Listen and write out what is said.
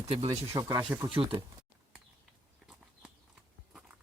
Ближче, щоб краще почути.